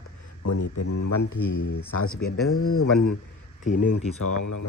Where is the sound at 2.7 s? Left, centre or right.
Left.